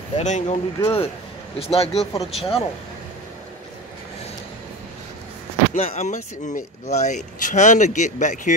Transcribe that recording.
That ain't gonna do good. It's not good for the channel. Now, I must admit, like, trying to get back here.